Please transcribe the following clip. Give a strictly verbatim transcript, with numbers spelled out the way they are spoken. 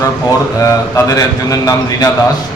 পর আহ, তাদের একজনের নাম রীনা দাস।